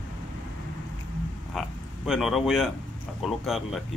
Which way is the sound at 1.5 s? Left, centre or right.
Centre.